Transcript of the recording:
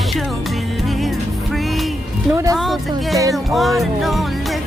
Should be living free. Nur das All together, 10 one and Euro. only.